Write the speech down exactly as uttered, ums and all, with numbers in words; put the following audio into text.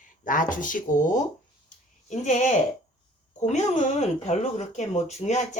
놔주시고, 이제 고명은 별로 그렇게 뭐 중요하지.